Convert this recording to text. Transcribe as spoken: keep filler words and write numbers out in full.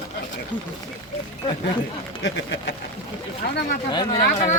ಅವನ ಮಾತಾಡ್ತಾನ.